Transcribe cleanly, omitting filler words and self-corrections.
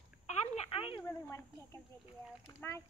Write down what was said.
I really want to take a video because my